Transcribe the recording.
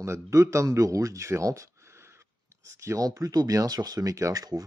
On a deux teintes de rouge différentes, ce qui rend plutôt bien sur ce mecha, je trouve.